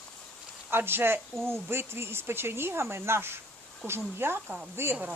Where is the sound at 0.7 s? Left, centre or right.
Right.